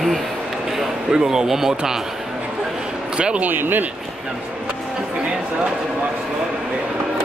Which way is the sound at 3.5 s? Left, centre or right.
Right.